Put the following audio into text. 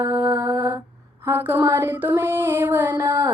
हाक मारितो मेवना.